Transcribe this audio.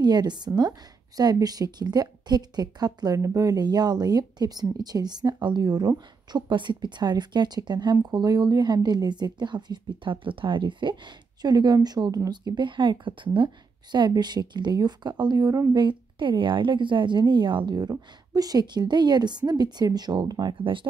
Yarısını güzel bir şekilde tek tek katlarını böyle yağlayıp tepsimin içerisine alıyorum. Çok basit bir tarif, gerçekten hem kolay oluyor hem de lezzetli, hafif bir tatlı tarifi. Şöyle görmüş olduğunuz gibi her katını güzel bir şekilde yufka alıyorum ve tereyağıyla güzelce yağlıyorum. Bu şekilde yarısını bitirmiş oldum arkadaşlar.